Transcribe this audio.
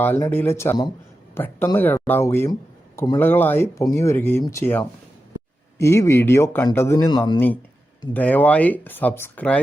കാലിനടിയിലെ ചർമ്മം പെട്ടെന്ന് കേടാവുകയും കുമിളകളായി പൊങ്ങി വരികയും ചെയ്യാം. ഈ വീഡിയോ കണ്ടതിന് നന്ദി. ദയവായി സബ്സ്ക്രൈബ്.